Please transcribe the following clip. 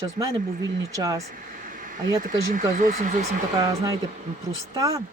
час, в мене був вільний час. А я така жінка зовсім зовсім така, знаєте, проста.